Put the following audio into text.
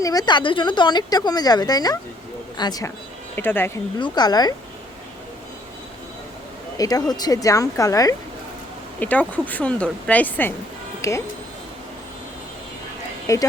নেবে তাদের জন্য তো অনেকটা কমে যাবে, তাই না? জি, অবশ্যই। আচ্ছা, এটা দেখেন ব্লু কালার, এটা হচ্ছে জাম কালার, এটাও খুব সুন্দর, প্রাইস সেম। ওকে, এটা।